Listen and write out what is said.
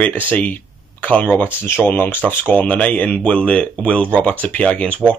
Great to see Callum Roberts and Sean Longstaff score on the night, and will Roberts appear against Watford?